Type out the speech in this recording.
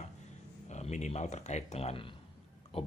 minimal terkait dengan.